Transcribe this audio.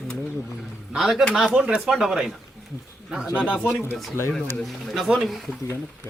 నా దగ్గర నా ఫోన్ రెస్పాండ్ అవ్వరు ఆయన. నా ఫోన్ ఇవ్వు. నా ఫోన్ ఇవ్వు.